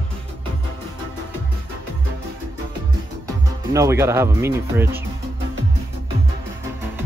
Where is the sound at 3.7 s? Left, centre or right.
Centre.